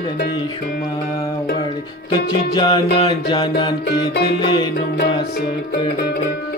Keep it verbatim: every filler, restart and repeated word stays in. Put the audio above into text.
نه شومه وړی. ته چې جانان جانان کېدلې نو ما څه کړي وې.